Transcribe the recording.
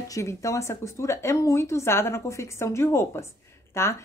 Então, essa costura é muito usada na confecção de roupas, tá?